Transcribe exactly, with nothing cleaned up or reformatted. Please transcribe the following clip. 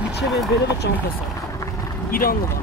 Մինչև այն վերևը ճամփա սարքել։ Իրան լվան։